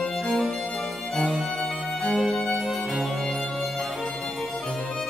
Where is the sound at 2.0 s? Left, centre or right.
Centre.